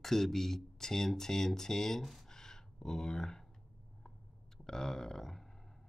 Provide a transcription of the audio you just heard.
Could be 10, 10, 10, or